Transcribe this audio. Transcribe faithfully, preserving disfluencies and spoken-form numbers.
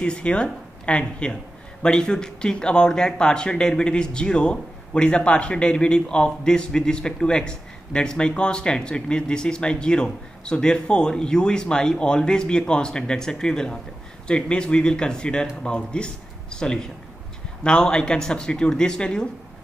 Is here and here. But if you think about that, partial derivative is zero. What is the partial derivative of this with respect to x? That's my constant. So it means this is my zero. So therefore u is my always be a constant. That's a trivial answer. So it means we will consider about this solution. Now I can substitute this value.